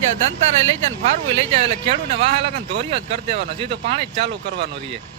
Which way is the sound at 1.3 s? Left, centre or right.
Right.